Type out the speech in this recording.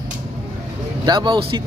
Davao City.